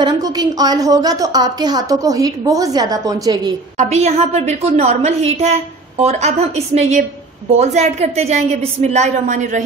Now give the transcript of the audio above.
गर्म cooking oil होगा तो आपके हाथों को हीट बहुत ज्यादा पहुंचेगी। अभी यहाँ पर बिल्कुल नॉर्मल हीट है और अब हम इसमें ये बॉल्स ऐड करते जाएंगे। बिस्मिल्लाहिर्रहमानिर्रहीम।